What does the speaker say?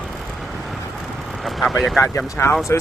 กับภาพบรรยากาศยามเช้า